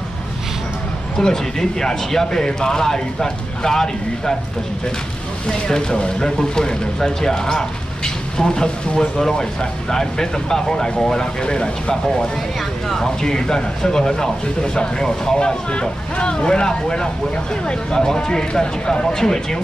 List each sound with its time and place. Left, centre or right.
1.1 s speech: centre
5.5 s speech: centre